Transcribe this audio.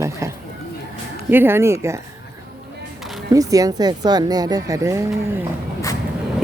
ล่ะค่ะ อยู่แถวนี้ก็ มีเสียงแทรกซ้อนแหน่เด้อค่ะเด้อ